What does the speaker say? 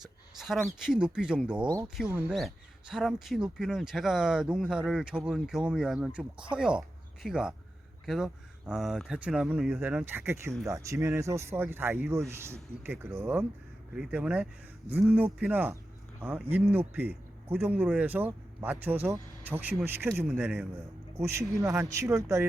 사람 키 높이 정도 키우는데, 사람 키 높이는 제가 농사를 접은 경험에 의하면 좀 커요, 키가. 그래서 대추나무는 요새는 작게 키운다. 지면에서 수확이 다 이루어질 수 있게끔. 그렇기 때문에 눈 높이나 잎 높이 그 정도로 해서 맞춰서 적심을 시켜주면 되는 거예요. 그 시기는 한 7월달이나.